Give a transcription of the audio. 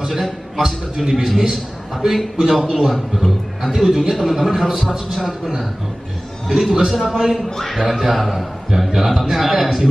Maksudnya masih terjun di bisnis, tapi punya waktu luang. Betul. Nanti ujungnya teman-teman harus 100% entrepreneur. Oke. Jadi tugasnya ngapain? Jalan-jalan. Jalan-jalan, tapi sekarang misi.